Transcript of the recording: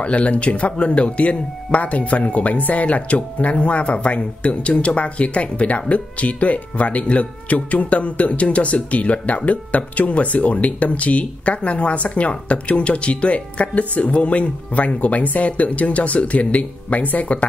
Là lần chuyển pháp luân đầu tiên. Ba thành phần của bánh xe là trục, nan hoa và vành, tượng trưng cho ba khía cạnh về đạo đức, trí tuệ và định lực. Trục trung tâm tượng trưng cho sự kỷ luật đạo đức, tập trung vào sự ổn định tâm trí. Các nan hoa sắc nhọn tập trung cho trí tuệ, cắt đứt sự vô minh. Vành của bánh xe tượng trưng cho sự thiền định. Bánh xe có 8.